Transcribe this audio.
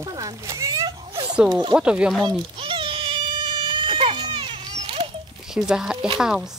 So what of your mommy? She's a house.